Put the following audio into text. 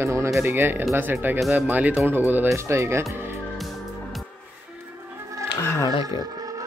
ನವನಗರಿಗೆ ಎಲ್ಲ ಸೆಟ್ ಆಗ್ಯದ. ಮಾಲಿ ತೊಗೊಂಡು ಹೋಗೋದದ ಎಷ್ಟ ಈಗ. ಹಾಡ ಕೇಳ್ಕೊ.